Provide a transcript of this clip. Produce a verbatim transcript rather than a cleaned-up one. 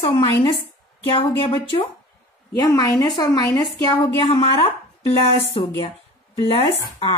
और माइनस क्या हो गया बच्चों, यह माइनस और माइनस क्या हो गया हमारा, प्लस हो गया, प्लस आठ।